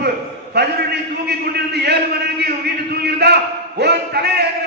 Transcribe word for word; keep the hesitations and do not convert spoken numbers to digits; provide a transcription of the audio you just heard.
ஃபஜ்ர் நீ தூங்கி கொண்டிருந்து ஏழு மணி வரைக்கும் வீட்டு தூங்கி இருந்தா உன் தலையில.